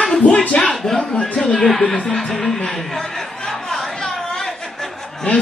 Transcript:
I can point you out, but I'm not telling your business. I'm telling mine. That's